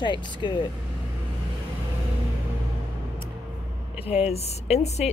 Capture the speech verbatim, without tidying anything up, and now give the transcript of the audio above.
Shaped skirt. It has inset.